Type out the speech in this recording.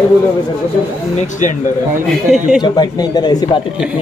Mix gender है। चुपचाप बैठने इधर, ऐसी बातें ठीक नहीं।